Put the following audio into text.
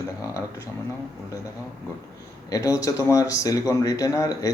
দেখাও, আর একটু সামনে নাও, উল্টে দেখাও, গুড। এটা হচ্ছে তোমার সিলিকন রিটেনার। এই